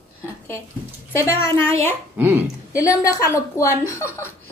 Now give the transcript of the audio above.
โอเค Say bye bye now, yeah. อย่าลืมเด้อค่ะรบกวน